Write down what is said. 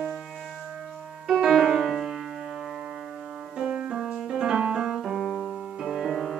(no speech)